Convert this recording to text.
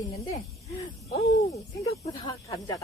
있는데 어우, 생각보다 감자가.